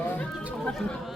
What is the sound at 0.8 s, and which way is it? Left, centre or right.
Chatter, centre.